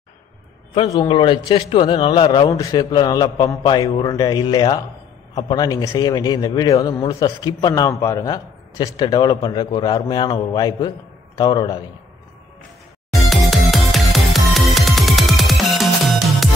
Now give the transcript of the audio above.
Friends, உங்களோட chest வந்து நல்லா ரவுண்டு ஷேப்பில் நல்லா பம்ப் ஆகி உருண்டை இல்லையா அப்போனா நீங்கள் செய்ய வேண்டிய இந்த வீடியோ வந்து முழுசாக ஸ்கிப் பண்ணாமல் பாருங்கள். செஸ்ட்டை டெவலப் பண்ணுறதுக்கு ஒரு அருமையான ஒரு வாய்ப்பு, தவற விடாதீங்க.